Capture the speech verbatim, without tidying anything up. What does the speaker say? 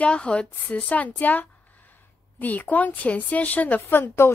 家和慈善家李光前先生的奋斗。